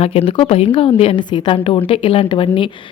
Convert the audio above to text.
నాకెందుకో భయంగా ఉంది అని సీత అంటూ ఉంటే ఇలాంటివన్నీ